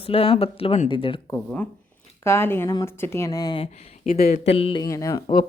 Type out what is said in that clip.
ಬತ್ಲು ಬಂದಿದ್ದು ಹಿಡ್ಕೋಗು. ಕಾಲಿങ്ങനെ ಮುರ್ಚಿಟ್ಟು ഇങ്ങനെ ഇത് തെല്ല് ഇങ്ങനെ.